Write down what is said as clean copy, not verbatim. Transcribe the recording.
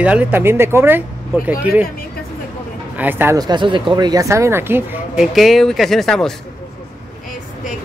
También de cobre, porque aquí ve. También casos de cobre. Ahí están los casos de cobre, ya saben aquí en qué ubicación estamos.